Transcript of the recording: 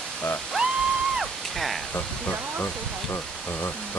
Cat.